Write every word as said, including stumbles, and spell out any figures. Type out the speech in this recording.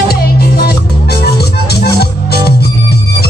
veinticuatro.